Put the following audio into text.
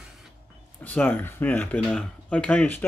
So, yeah, been a okay-ish day.